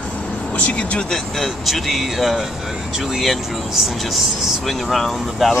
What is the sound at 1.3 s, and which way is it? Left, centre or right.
Speech, centre.